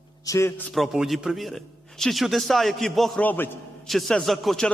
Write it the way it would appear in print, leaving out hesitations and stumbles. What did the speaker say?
Чи з проповіді про віри? Чи чудеса, які Бог робить, чи це через